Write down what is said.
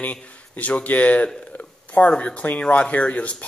Is you'll get part of your cleaning rod here. You just